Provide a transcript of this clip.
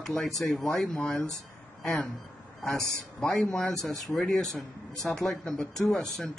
Satellite, say, y miles and as y miles as radius, and satellite number 2 has sent